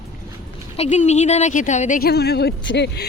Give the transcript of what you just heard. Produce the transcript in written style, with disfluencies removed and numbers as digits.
একদিন মিহিদানা খেতে হবে দেখে মনে পড়ছে।